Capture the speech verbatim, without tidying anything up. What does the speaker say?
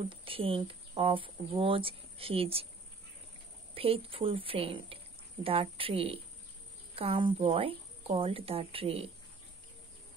Think of was his faithful friend, the tree. "Come, boy," called the tree.